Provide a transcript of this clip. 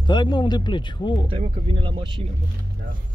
Stai mă, unde pleci? Oh. Stai mă că vine la mașină, mă. Da.